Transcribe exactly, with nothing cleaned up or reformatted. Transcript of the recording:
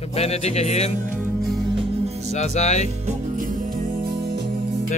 Benedict ahin Zazai.